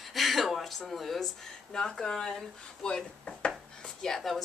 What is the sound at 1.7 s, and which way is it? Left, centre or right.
A woman's voice, centre.